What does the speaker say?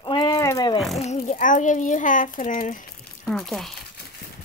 Wait, wait, wait, wait. I'll give you half and then. Okay.